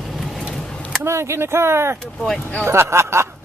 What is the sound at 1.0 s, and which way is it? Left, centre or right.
Speech, right.